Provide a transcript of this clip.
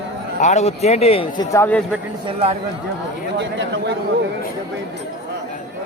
ఆడ వచ్చేంటి switch off చేసి పెట్టిండి cell ఆడికి.